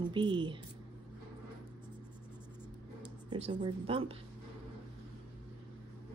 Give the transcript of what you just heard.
B. There's a word bump.